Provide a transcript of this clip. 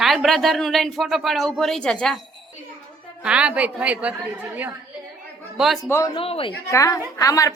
હાલ બ્રધર નું લઈને ફોટો પાડવા ઉભો રહી જા, જા. હા ભાઈ, ભાઈ ભત્રીજી લ્યો. બસ બહુ ન હોય કા અમાર.